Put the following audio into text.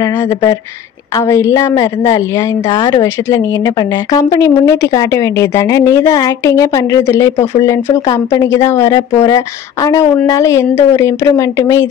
அது பேர் அவ இல்லாம இருந்தா இல்லையா, இந்த 6 வருஷத்துல நீ என்ன பண்ண? கம்பெனி முன்னேத்தி காட்ட வேண்டியது தானே. நீ தான் ஆக்டிங்கே பண்றது இல்லை, இப்போ full and full கம்பெனிக்கு தான் வர போற. ஆனா உன்னால எந்த ஒரு இம்ப்ரூவ்மெண்ட்டுமே.